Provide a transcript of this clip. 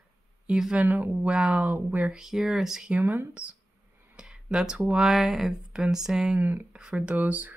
even while we're here as humans. That's why I've been saying, for those